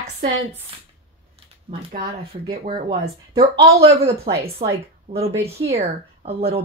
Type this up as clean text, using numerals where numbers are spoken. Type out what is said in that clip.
Accents. My God, I forget where it was. They're all over the place, like a little bit here, a little